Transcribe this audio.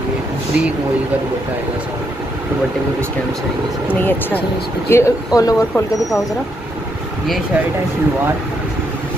ये बारीक ऑयल का दुपट्टा आएगा साथ, दुपट्टे में भी स्टैम्प्स आएंगे। नहीं अच्छा है। ये ऑल ओवर खोल के दिखाओ ज़रा। ये शर्ट है, शलवार।